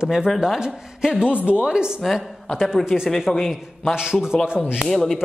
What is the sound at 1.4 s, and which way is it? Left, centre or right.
Speech, right.